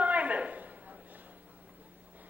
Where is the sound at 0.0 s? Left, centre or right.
Right.